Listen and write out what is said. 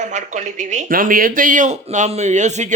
ಮಾಡ್ಕೊಂಡಿದೀವಿ. நாம் எதையும் நாம் யோசிக்க.